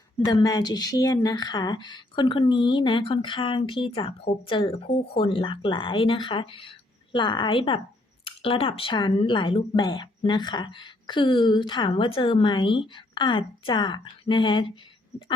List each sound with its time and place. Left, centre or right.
0.3 s speech: centre